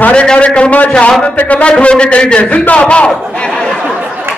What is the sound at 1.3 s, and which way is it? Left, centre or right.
Speech, left.